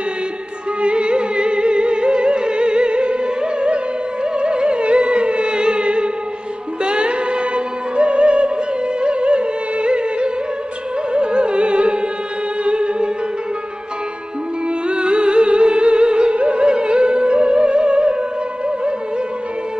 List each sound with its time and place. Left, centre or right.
0.7 s music: right
14.9 s music: right